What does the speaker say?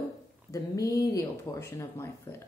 The medial portion of my foot.